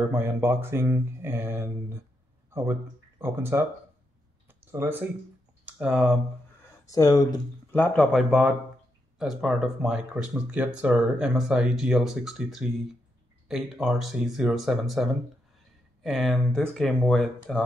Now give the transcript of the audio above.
My unboxing and how it opens up. So let's see. So the laptop I bought as part of my Christmas gifts are MSI GL63 8RC077, and this came with